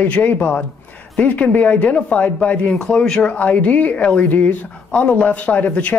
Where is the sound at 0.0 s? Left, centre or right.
Left.